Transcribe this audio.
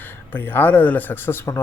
இப்போ யார் அதில் சக்ஸஸ் பண்ணுவாங்க?